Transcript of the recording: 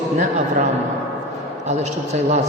Не Авраама, але щоб цей Лазар.